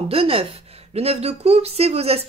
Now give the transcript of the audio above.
De 9. Le 9 de coupe, c'est vos aspirations.